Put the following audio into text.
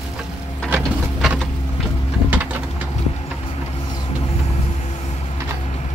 (no speech)